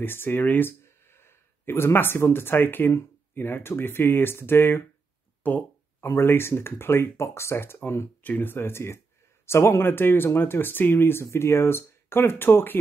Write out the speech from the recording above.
This series. It was a massive undertaking, you know, it took me a few years to do, but I'm releasing the complete box set on June the 30th. So what I'm going to do is I'm going to do a series of videos kind of talking